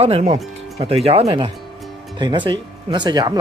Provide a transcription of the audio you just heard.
Này đúng không? Mà từ gió này nè thì nó sẽ giảm.